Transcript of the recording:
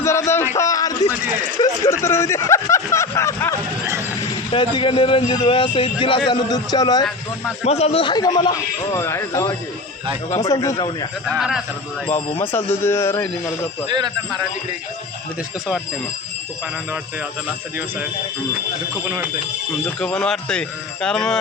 जरा दम खा, अर्धी करत राहू द्या. या ठिकाणी रणजित वया सहित गिलासानं दूध चालू आहे. मसाला दूध आहे का मला? मसाला दूध बाबू, मसाला दूध राहिली मला जातो. मितेश, कसं वाटतंय मग? खूप आनंद वाटतोय. आता लास्टचा दिवस आहे, दुःख पण वाटतंय. दुःख पण वाटतंय कारण.